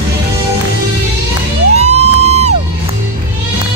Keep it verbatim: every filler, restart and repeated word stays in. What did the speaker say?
(no speech)